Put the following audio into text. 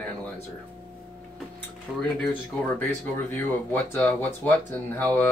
Analyzer. What we're going to do is just go over a basic overview of what's what and how